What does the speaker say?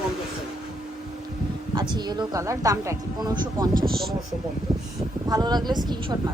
আচ্ছা, yellow colour, দামটা কি 1550। 1550। ভালো লাগলে স্ক্রিনশট।